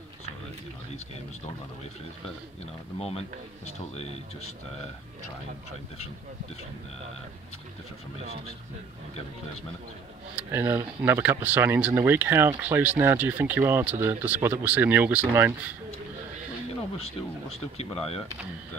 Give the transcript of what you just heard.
So that, you know, these games don't run away from us. But you know, at the moment, it's totally just trying different formations and giving players minutes. And another couple of signings in the week. How close now do you think you are to the squad that we'll see on the August the 9th? Well, you know, we're still keeping an eye out, and